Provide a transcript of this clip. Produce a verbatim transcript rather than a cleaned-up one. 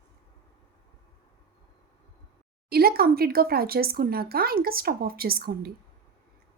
ఇలా కంప్లీట్గా ఫ్రై చేసుకున్నాక ఇంకా స్టవ్ ఆఫ్ చేసుకోండి.